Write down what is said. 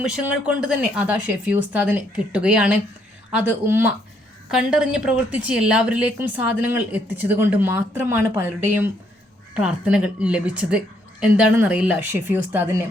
നിമിഷങ്ങൾ കൊണ്ട് തന്നെ അതാ ഷെഫി ഉസ്താദിന് കിട്ടുകയാണ്. അത് ഉമ്മ കണ്ടറിഞ്ഞ് പ്രവർത്തിച്ച് എല്ലാവരിലേക്കും സാധനങ്ങൾ എത്തിച്ചത് കൊണ്ട് മാത്രമാണ് പലരുടെയും പ്രാർത്ഥനകൾ ലഭിച്ചത്. എന്താണെന്നറിയില്ല, ഷെഫി ഉസ്താദിനെ.